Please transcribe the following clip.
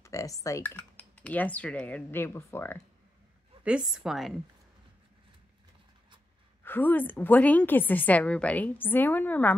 This like yesterday or the day before. This one. What ink is this, everybody? Does anyone remember?